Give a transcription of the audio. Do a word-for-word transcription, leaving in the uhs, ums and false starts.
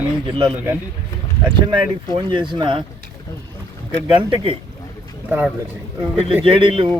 జిల్లాలో కానీ అచ్చెన్నాయుడికి ఫోన్ చేసిన ఒక గంటకి వీళ్ళు జేడీలు.